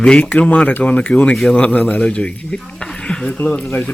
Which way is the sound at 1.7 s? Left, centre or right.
Left.